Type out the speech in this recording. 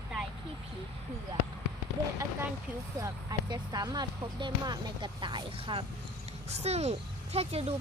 ต่ายที่ผิวเผือก โดยอาการผิวเผือกอาจจะสามารถพบได้มากในกระต่ายครับ ซึ่งถ้าจะดู